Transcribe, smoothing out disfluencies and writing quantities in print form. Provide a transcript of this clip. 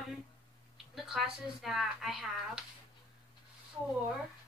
The classes that I have for.